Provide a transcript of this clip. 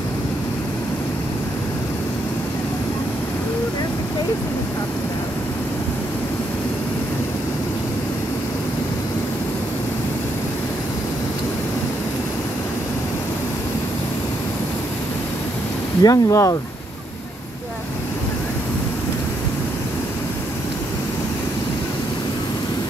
Ooh, there's the cave he was talking about. Young love. Yeah.